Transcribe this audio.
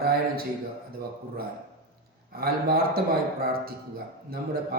പാരായണം ചെയ്യുക അഥവാ ഖുർആൻ, ആത്മാർത്ഥമായി പ്രാർത്ഥിക്കുക, നമ്മുടെ.